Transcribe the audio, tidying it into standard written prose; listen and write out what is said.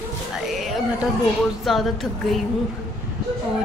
अरे मैं तो बहुत ज़्यादा थक गई हूँ। और।